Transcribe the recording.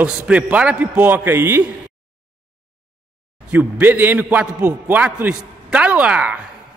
Prepara a pipoca aí, que o BDM 4x4 está no ar.